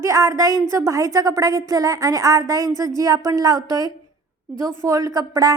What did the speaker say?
अर्धा इंच बाहीचा कपडा घेतलेला आहे आणि अर्धा इंच जी आपण लावतोय जो फोल्ड कपडा.